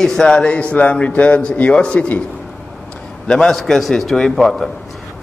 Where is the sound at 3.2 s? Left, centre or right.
Centre.